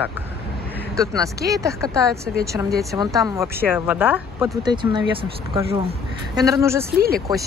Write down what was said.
Так, тут на скейтах катаются вечером дети. Вон там вообще вода под вот этим навесом. Сейчас покажу. Ее, наверное, уже слили к осени.